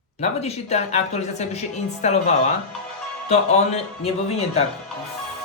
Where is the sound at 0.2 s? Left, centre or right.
Centre.